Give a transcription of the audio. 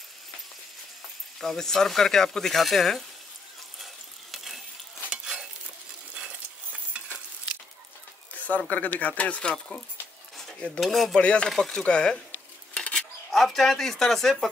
तो अब इस सर्व करके आपको दिखाते हैं, सर्व करके दिखाते हैं इसको आपको। ये दोनों बढ़िया से पक चुका है। आप चाहें तो इस तरह से।